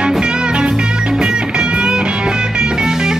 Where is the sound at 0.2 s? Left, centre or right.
Right.